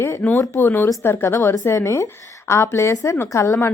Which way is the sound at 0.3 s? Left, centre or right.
Left.